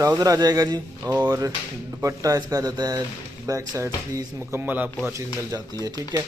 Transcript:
Trouser आ जाएगा जी और दुपट्टा इसका आ जाता है, back side sleeves मुकम्मल आपको हर चीज़ मिल जाती है, ठीक है।